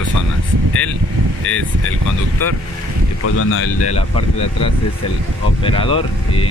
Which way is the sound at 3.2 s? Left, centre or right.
Left.